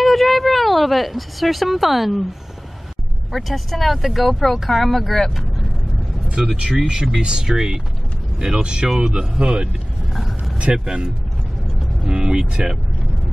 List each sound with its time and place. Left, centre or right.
0.0 s speech: centre
3.3 s speech: centre
6.2 s speech: right
8.8 s speech: centre
9.4 s speech: right
10.1 s vehicle: centre
10.7 s speech: centre
12.1 s speech: right